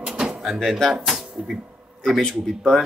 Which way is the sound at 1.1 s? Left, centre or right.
Centre.